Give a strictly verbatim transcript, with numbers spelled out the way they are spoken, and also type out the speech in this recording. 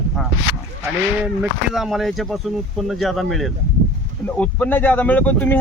हा. आणि नक्कीच आम्हाला याच्यापासून उत्पन्न जादा मिळेल. उत्पन्न ज्यादा मिळेल, पण तुम्ही.